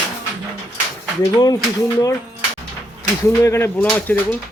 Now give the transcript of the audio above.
দেখুন কি সুন্দর, কি সুন্দর এখানে বোনা হচ্ছে দেখুন।